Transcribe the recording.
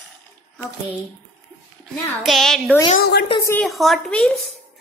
Okay. Now. Okay, do you want to see Hot Wheels?